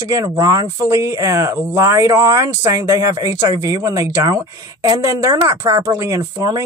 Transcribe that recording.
Wrongfully lied on, saying they have HIV when they don't. And then they're not properly informing.